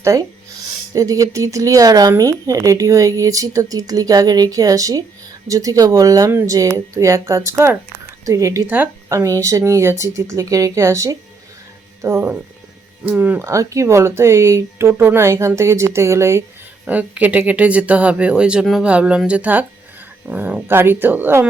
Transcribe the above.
তাই এদিকে তিতলি আর আমি রেডি হয়ে গিয়েছি। তো তিতলিকে আগে রেখে আসি। জ্যোতিকে বললাম যে তুই এক কাজ কর, তুই রেডি থাক, আমি এসে নিয়ে যাচ্ছি, তিতলিকে রেখে আসি। তো আর কি বলতো, এই টোটো না এখান থেকে যেতে গেলেই কেটে কেটে যেতে হবে, ওই জন্য ভাবলাম যে থাক, গাড়িতেও তো।